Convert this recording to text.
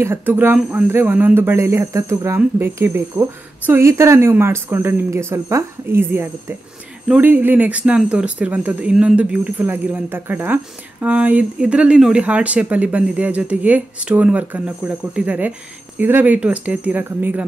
10 gram ಅಂದರೆ ಒಂದೊಂದು ಬಳೆಯಲ್ಲಿ 10-10 gram ಬೇಕೇ ಬೇಕು. ಸೊ ಈ ಥರ ನೀವು ಮಾಡಿಸ್ಕೊಂಡ್ರೆ ನಿಮಗೆ ಸ್ವಲ್ಪ ಈಸಿ ಆಗುತ್ತೆ. ನೋಡಿ, ಇಲ್ಲಿ ನೆಕ್ಸ್ಟ್ ನಾನು ತೋರಿಸ್ತಿರುವಂಥದ್ದು ಇನ್ನೊಂದು ಬ್ಯೂಟಿಫುಲ್ ಆಗಿರುವಂಥ ಕಡ. ಇದರಲ್ಲಿ ನೋಡಿ ಹಾರ್ಟ್ ಶೇಪಲ್ಲಿ ಬಂದಿದೆ, ಜೊತೆಗೆ ಸ್ಟೋನ್ ವರ್ಕನ್ನು ಕೂಡ ಕೊಟ್ಟಿದ್ದಾರೆ. ಇದರ ವೆಯ್ಟು ಅಷ್ಟೇ ತೀರಾ ಕಮ್ಮಿ ಗ್ರಾಮ್.